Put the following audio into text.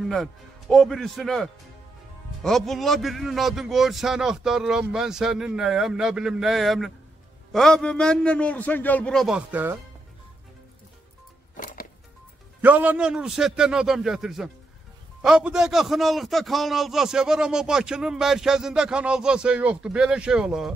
O birisinə. Ha bunlar birinin adını qoyur, səni axtarıram, mən sənin nəyəm, nə bilim nəyəm. Ha mənlə olursan gəl bura bax da. Yalandan Rusiyyətdən adam gətirsən. Ha bu dəqiqə Xınalıqda kanalizasiya var, amma Bakının mərkəzində kanalizasiya yoxdur. Belə şey olar.